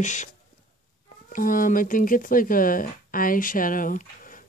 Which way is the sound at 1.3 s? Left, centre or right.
Left.